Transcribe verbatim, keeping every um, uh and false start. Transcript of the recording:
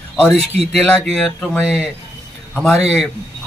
और इसकी इत्तला जो है तो मैं हमारे।